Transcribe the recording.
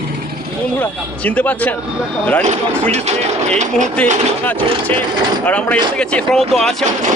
বন্ধুরা চিনতে পারছেন রানীচক পুলিশ গেট এই মুহূর্তে ভাঙা চলছে, আর আমরা এসে গেছি, এর মধ্যে আছে।